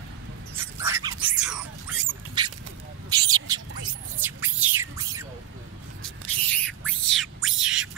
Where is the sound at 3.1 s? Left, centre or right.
Centre.